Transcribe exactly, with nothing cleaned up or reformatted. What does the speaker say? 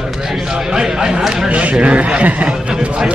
Sure.